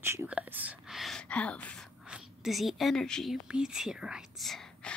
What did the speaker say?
You guys have the Z Energy Meteorite.